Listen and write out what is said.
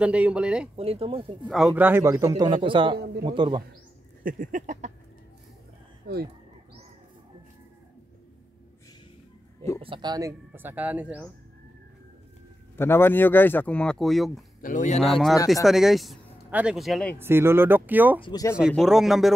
Ganda yung balay na. Kunito mo. Aw grahe ba gitungtong nako sa motor ba. Uy. Eh, pasakani siya. Tanawan niyo guys akong mga kuyog. Mga artista ni guys. Ade ko siya lay. Si Lolo Dokyo, si Burong number.